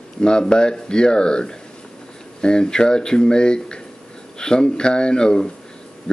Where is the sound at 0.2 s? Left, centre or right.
Left.